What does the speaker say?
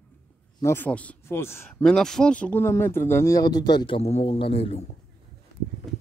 Na force. Force. Mais na force kuna, maître Dani, yaka totala likambo moko, ngai na elongo.